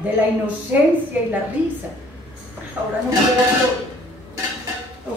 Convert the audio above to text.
De la inocencia y la risa. Ahora no quiero gloria.